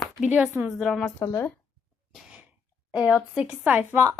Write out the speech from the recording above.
Biliyorsunuzdur o masalı. 38 sayfa.